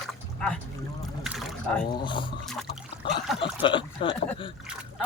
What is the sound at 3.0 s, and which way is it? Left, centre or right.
Speech, centre.